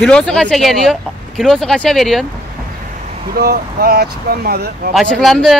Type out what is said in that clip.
Kilosu kaça geliyor? Kilosu kaça veriyorsun? Kilo daha açıklanmadı. Açıklandı.